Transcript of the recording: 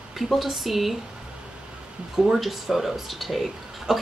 People to see, gorgeous photos to take.